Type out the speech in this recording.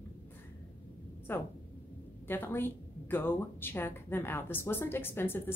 So definitely go check them out. This wasn't expensive.